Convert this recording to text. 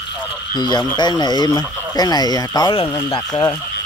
Hy vọng cái này im, cái này tối lên đặt.